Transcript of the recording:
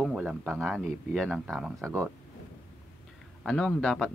Walang panganib. Yan ang tamang sagot. Ano ang dapat